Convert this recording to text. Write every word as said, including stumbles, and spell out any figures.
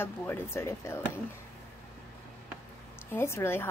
Got bored and started filming. And it's really hot.